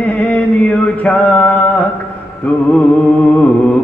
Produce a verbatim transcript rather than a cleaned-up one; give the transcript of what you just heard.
येवच्याक तूं.